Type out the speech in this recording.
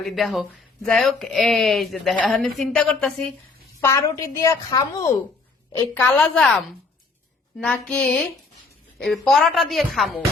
দেখো, যাই হোক, এই যে দেখো, এখানে চিন্তা করতেছি পাউরুটি দিয়া খামু এই কালাজাম নাকি এই পরোটা দিয়ে খামু।